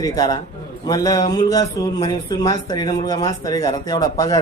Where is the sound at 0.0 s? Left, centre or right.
Centre.